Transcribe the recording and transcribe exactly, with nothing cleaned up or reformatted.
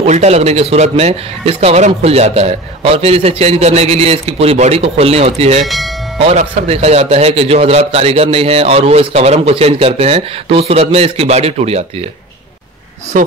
उल्टा लगने की सूरत में इसका वरम खुल जाता है और फिर इसे चेंज करने के लिए इसकी पूरी बॉडी को खोलनी होती है। और अक्सर देखा जाता है कि जो हजरात कारीगर नहीं हैं और वो इसका वरम को चेंज करते हैं तो उस सूरत में इसकी बॉडी टूट जाती है। सो।